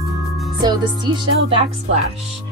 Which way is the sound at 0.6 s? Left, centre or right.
Centre.